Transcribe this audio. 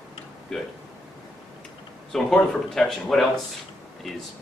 Good. So important for protection. What else is